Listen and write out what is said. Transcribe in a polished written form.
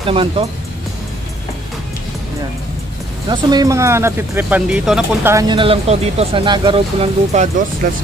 Naman to. Ayan. Nasa may mga natitripan dito, napuntahan nyo na lang to dito sa Naga Road, Pulang Lupa 2, Las.